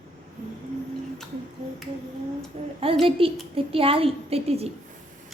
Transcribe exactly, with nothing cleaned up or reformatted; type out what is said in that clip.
അത് തെറ്റി തെറ്റി, ആദി തെറ്റിച്ച്.